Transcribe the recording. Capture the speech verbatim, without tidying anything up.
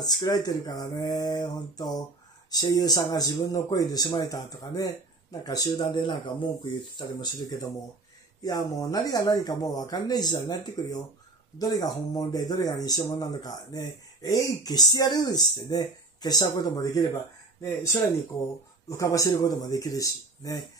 作られてるからね、本当声優さんが自分の声盗まれたとかね、なんか集団でなんか文句言ってたりもするけども、いやもう何が何かもうわかんない時代になってくるよ。どれが本物でどれが偽物なのかね、えい、消してやるっつってね、消しちゃうこともできれば、ね、空にこう浮かばせることもできるし、ね。